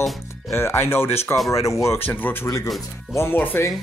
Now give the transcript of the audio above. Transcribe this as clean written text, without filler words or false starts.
I know this carburetor works and it works really good. One more thing.